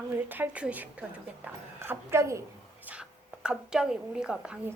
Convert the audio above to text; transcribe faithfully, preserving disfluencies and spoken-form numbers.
방을 탈출시켜주겠다. 갑자기 사- 갑자기 우리가 방에.